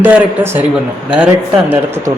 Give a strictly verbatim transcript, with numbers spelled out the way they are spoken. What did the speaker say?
இன்டைரக்டாக சரி பண்ணும். டைரெக்டாக அந்த இடத்த.